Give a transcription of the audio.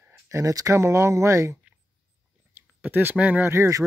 And it's come a long way. But this man right here is